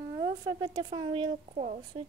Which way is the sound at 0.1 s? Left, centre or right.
Centre.